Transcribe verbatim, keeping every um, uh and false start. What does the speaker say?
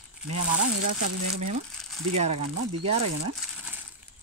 මෙහෙම අරන් ඊට පස්සේ අපි මේක මෙහෙම දිග අර ගන්නවා. දිග අරගෙන.